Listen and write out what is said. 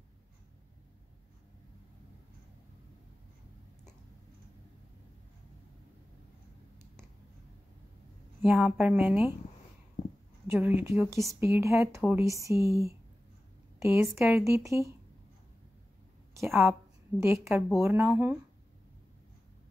यहाँ पर मैंने जो वीडियो की स्पीड है थोड़ी सी तेज़ कर दी थी कि आप देखकर बोर ना हों।